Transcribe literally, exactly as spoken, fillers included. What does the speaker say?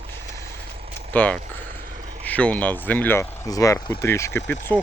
Так, що у нас, земля зверху трішки підсохла.